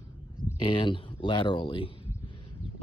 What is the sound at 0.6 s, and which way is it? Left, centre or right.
Speech, centre.